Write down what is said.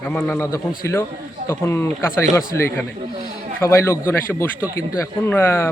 আমার নানা যখন ছিল তখন কাছারি ঘর ছিল এখানে, সবাই লোকজন এসে বসতো, কিন্তু এখন।